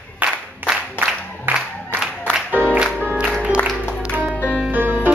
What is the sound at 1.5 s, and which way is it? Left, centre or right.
Music, right.